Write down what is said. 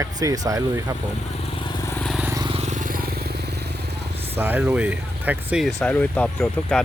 ท็กซี่สายลุยครับผม สายลุย แท็กซี่สายลุยตอบโจทย์ทุกการ